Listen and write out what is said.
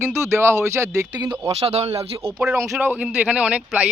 কিন্তু দেওয়া হয়েছে, আর দেখতে কিন্তু অসাধারণ লাগছে। ওপরের অংশটাও কিন্তু এখানে অনেক প্লাই।